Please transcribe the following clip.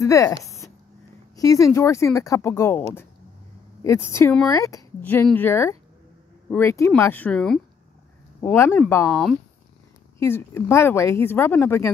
This. He's endorsing the cup of gold. It's turmeric, ginger, Reiki mushroom, lemon balm. He's, by the way, he's rubbing up against